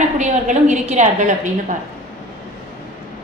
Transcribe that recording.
கூடியவர்களும் இருக்கிறார்கள் அப்படின்னு பார்க்கிறோம்.